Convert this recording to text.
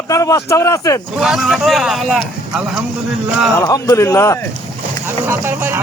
আপনারা ওয়াচ টাওয়ারে আছেন? আলহামদুলিল্লাহ। আলহামদুলিল্লাহ।